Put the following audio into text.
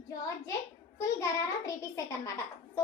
Georgette full gharara 3 piece set అనమాట. So